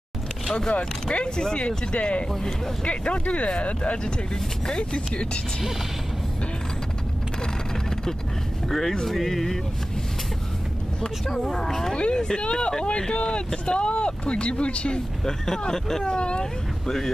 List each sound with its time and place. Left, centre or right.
1.1 s speech: left
8.6 s speech: centre
11.0 s speech: centre
11.9 s speech: left
15.2 s speech: centre
16.8 s speech: centre